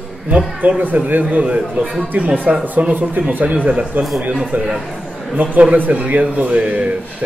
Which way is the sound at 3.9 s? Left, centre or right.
Right.